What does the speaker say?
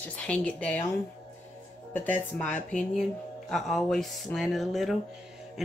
Just hang it down. But that's my opinion. I always slant it a little. And